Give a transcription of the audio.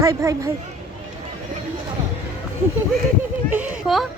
ভাই ভাই ভাই।